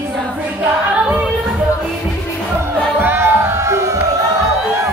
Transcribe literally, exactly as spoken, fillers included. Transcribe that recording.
Africa.